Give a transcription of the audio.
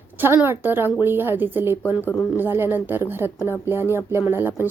छान वाटतं रांगोळी हळदीचं लेपन करून झाल्यानंतर घरात पण आपल्या आणि आपल्या मनाला पण.